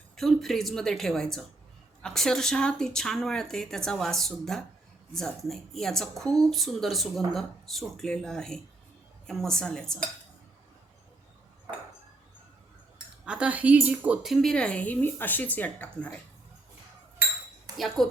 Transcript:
ठेवून फ्रीजमध्ये ठेवायचं. अक्षरशः ती छान वाळते, त्याचा वाससुद्धा जात नाही. याचा खूप सुंदर सुगंध सुटलेला आहे या मसाल्याचा. आता ही जी कोथिंबीर आहे ही मी अशीच यात टाकणार आहे. या.